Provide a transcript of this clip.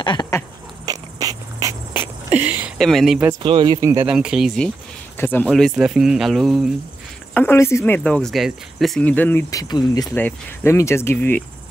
And my neighbors probably think that I'm crazy because I'm always laughing alone. I'm always with my dogs, guys. Listen, you don't need people in this life. Let me just give you.